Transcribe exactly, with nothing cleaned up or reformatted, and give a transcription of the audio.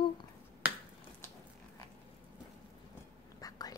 막걸리.